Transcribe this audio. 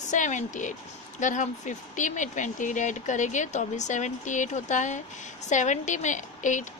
78। अगर हम 50 में 28 ऐड करेंगे तो भी 78 होता है, 70 में 8।